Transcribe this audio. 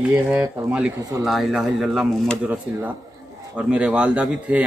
ये है कलमा लिखे सो ला इलाहा इल्लल्लाह मोहम्मद रसूलुल्लाह। और मेरे वालदा भी थे।